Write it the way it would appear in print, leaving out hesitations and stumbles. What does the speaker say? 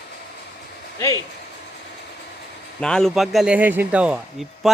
నాలుగు పగ్గాలు వేసేసింటావు. ఇప్ప.